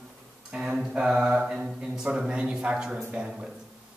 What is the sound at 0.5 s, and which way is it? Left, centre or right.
A man's voice, centre.